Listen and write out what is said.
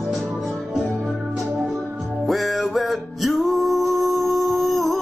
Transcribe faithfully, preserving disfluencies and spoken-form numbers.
Well, well, you.